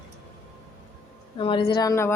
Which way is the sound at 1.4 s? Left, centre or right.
Left.